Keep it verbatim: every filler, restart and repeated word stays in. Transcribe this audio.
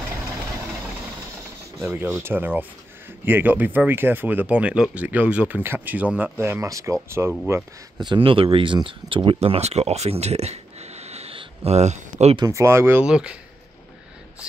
There we go, we'll turn her off. Yeah, got to be very careful with the bonnet, look, because it goes up and catches on that there mascot. So uh, there's another reason to whip the mascot off, isn't it? Uh, open flywheel, look.